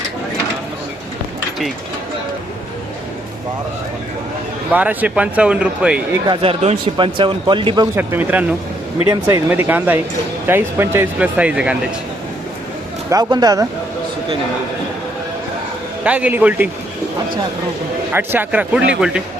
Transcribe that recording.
ठीक. 1255 रुपये, 1255. क्वालिटी बघू शकता मित्रांनो, मीडियम साईजमध्ये कांदा आहे. 40-45 प्लस साईज आहे कांद्याची. गाव कोणता आता? काय गेली गोल्टी? 811. कुठली गोल्टी?